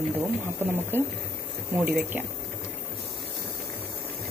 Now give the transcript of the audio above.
അപ്പോൾ നമുക്ക് മൂടി വയ്ക്കാം.